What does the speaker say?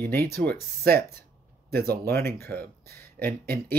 You need to accept there's a learning curve. And in